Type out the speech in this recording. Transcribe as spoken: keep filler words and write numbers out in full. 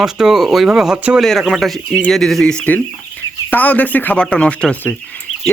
নষ্ট ওইভাবে হচ্ছে বলে এরকম একটা ইয়ে দিতেছে স্টিল, তাও দেখছি খাবারটা নষ্ট হচ্ছে।